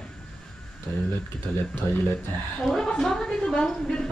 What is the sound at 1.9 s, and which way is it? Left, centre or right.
Speech, left.